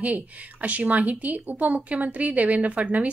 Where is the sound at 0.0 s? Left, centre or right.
Right.